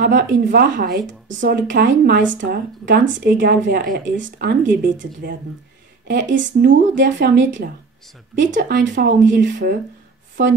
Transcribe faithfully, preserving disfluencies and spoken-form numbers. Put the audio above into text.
Aber in Wahrheit soll kein Meister, ganz egal wer er ist, angebetet werden. Er ist nur der Vermittler. Bitte einfach um Hilfe von.